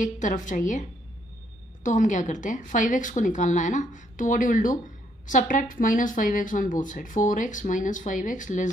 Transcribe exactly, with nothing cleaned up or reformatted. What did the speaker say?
एक तरफ चाहिए तो हम क्या करते हैं, फाइव एक्स को निकालना है ना, तो what you will do, subtract minus five x on both side, four x minus five x less.